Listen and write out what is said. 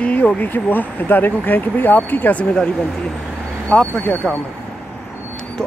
यही होगी कि वो इदारे को कहें कि भाई आपकी क्या ज़िम्मेदारी बनती है, आपका क्या काम है। तो।